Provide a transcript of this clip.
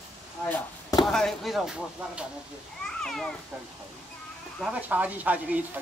哎呀，哎，为啥我是那个站那去？还要在吹，那个掐起掐起给你吹。